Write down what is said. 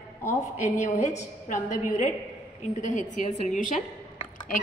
Of NaOH from the burette into the HCl solution.